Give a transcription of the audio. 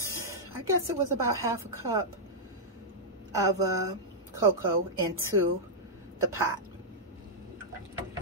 I guess it was about half a cup of cocoa into the pot.